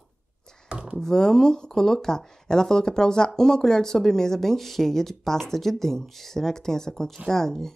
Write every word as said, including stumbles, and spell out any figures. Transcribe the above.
Vamos colocar. Ela falou que é pra usar uma colher de sobremesa bem cheia de pasta de dente. Será que tem essa quantidade?